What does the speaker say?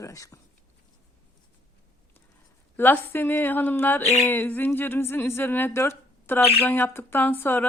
Aşkım. Lastiğini hanımlar zincirimizin üzerine 4 trabzan yaptıktan sonra.